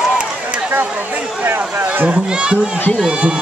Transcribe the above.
A couple of beef cows out there. They'll bring up 3rd and 4 for the